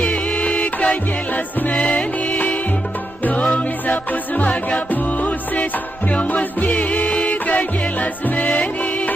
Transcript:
Βγήκα γελασμένη, νόμιζα πως μ' αγαπούσες κι όμως βγήκα γελασμένη.